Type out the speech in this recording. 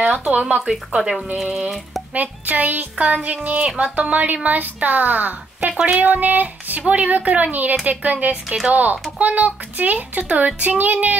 あとはうまくいくかだよね。めっちゃいい感じにまとまりました。で、これをね、絞り袋に入れていくんですけど、ここの口、ちょっと内にね、